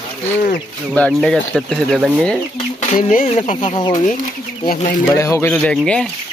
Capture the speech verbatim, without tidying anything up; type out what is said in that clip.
अंडे के इतने इतने से दे देंगे, बड़े हो गए तो देंगे।